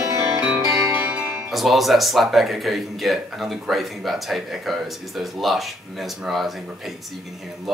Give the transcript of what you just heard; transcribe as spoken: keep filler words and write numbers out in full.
As well as that slapback echo you can get, another great thing about tape echoes is those lush, mesmerizing repeats that you can hear in